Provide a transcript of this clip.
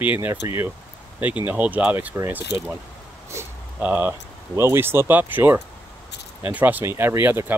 Being there for you, making the whole job experience a good one. Will we slip up? Sure. And trust me, every other